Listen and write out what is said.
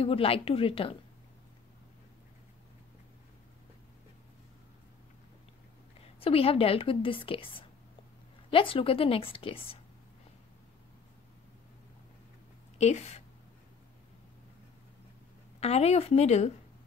Would like to return. So we have dealt with this case. Let's look at the next case. If array of middle